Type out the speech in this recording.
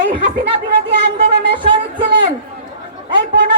এই হাসিনা বিরোধী আন্দোলনের শরীক ছিলেন। এই।